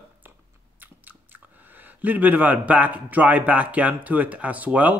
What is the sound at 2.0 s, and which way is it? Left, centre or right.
A man's voice, right.